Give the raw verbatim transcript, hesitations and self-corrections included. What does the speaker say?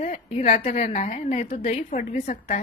हिलाते रहना है, नहीं तो दही फट भी सकता है।